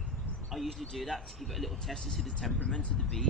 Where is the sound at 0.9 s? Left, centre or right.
Centre.